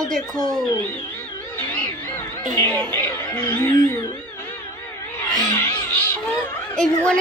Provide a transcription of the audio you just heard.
Their code. And you. If you want